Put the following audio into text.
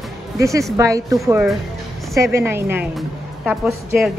This is buy 2 for 7.99. Tapos gel.